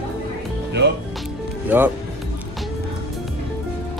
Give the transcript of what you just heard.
Yup. Yup.